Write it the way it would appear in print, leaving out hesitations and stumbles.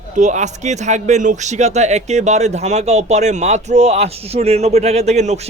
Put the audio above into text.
তো আজকে থাকবে নকশিকাঁথা একেবারে ধামাকা অফারে মাত্র 899 টাকা থেকে নকশি।